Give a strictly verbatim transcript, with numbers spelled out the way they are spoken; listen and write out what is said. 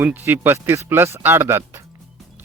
उंची पस्तीस प्लस, आठ दात.